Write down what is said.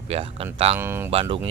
Ya, kentang Bandungnya.